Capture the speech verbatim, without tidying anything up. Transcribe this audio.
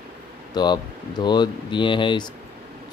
तो अब धो दिए हैं इस।